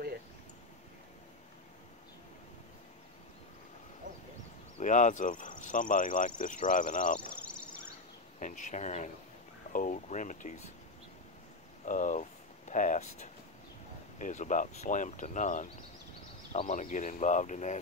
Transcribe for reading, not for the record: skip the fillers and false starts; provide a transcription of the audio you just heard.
The odds of somebody like this driving up and sharing old remedies of past is about slim to none. I'm going to get involved in that.